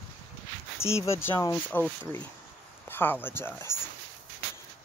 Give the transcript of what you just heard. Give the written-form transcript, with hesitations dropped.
Diva Jones 03. Apologize.